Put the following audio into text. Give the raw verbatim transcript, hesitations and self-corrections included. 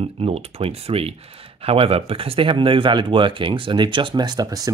zero point three. However, because they have no valid workings and they've just messed up a simple